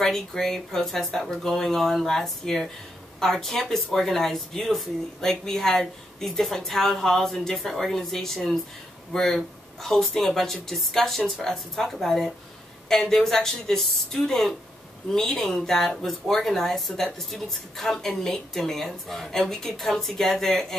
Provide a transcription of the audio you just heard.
Freddie Gray protests that were going on last year, our campus organized beautifully. Like, we had these different town halls and different organizations were hosting a bunch of discussions for us to talk about it. And there was actually this student meeting that was organized so that the students could come and make demands. Right. And we could come together.